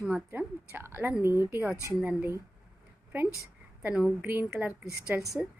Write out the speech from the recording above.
మాత్రం చాలా నీట్గా వచ్చిందండి. ఫ్రెండ్స్, తను green colour crystals.